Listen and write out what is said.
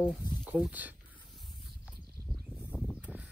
Coach.